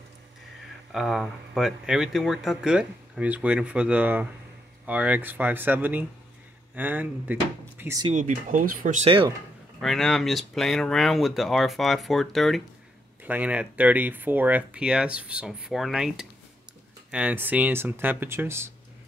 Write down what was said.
But everything worked out good. I'm just waiting for the RX 570, and the PC will be posted for sale. Right now I'm just playing around with the R5 430, playing at 34 FPS, some Fortnite, and seeing some temperatures.